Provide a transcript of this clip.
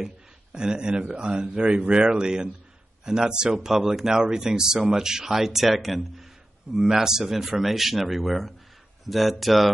and very rarely, and not so public. Now everything's so much high tech and massive information everywhere that